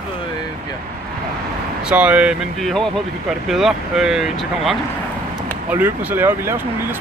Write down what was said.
Ja. Så, men vi håber på, at vi kan gøre det bedre indtil konkurrencen. Og løbende så laver vi sådan nogle lille.